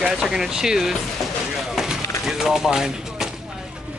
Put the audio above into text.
You guys are gonna choose. These are all mine.